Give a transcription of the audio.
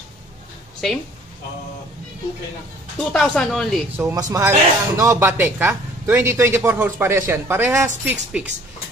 Same? 2K na. 2,000 only. So, mas mahal ang Novatec, ha? 20-24 holes parehas yan. Parehas fix.